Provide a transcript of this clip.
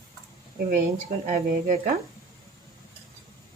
ఇవి వేయించుకుని అవి వేగాక.